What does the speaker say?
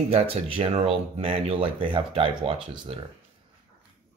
That's a general manual, like they have dive watches that are.